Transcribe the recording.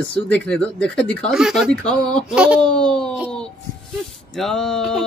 देखने दो, देखा, दिखाओ दिखाओ दिखाओ।